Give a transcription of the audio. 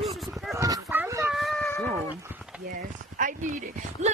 There's a purple. Whoa. Yes, I need it. Look.